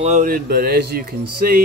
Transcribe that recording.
Loaded, but as you can see,